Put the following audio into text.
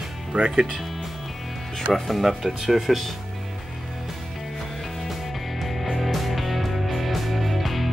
Bracket, just roughen up that surface.